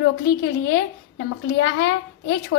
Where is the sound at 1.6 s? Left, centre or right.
Left.